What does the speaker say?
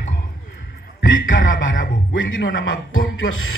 Rikarabarabo, wengine wana magonjwa.